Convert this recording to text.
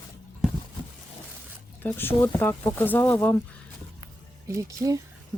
Так що от так показала вам, які.